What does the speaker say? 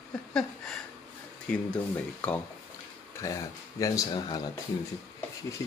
天都未光，睇下欣賞下個天先。